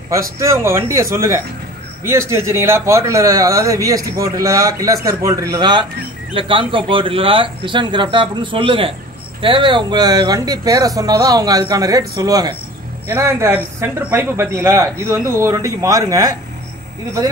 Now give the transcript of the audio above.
First உங்கள் வண்டியை சொல்லுங்கள். விஎஸ்டி வச்சுருக்கீங்களா, பவர் டில்லர், அதாவது விஎஸ்டி பவர் டில்லரா, கிர்லோஸ்கர் பவர் டில்லரா, இல்லை காம்கோ பவர் டில்லரா, கிஷன் கிராஃப்டா அப்படின்னு சொல்லுங்கள். தேவை உங்கள் வண்டி பேரை சொன்னால் தான் அவங்க அதுக்கான ரேட் சொல்லுவாங்க. ஏன்னா இந்த சென்டர் பைப்பு பார்த்தீங்களா, இது வந்து ஒவ்வொரு வண்டிக்கு மாறுங்க. இது பார்த்தீங்கன்னா.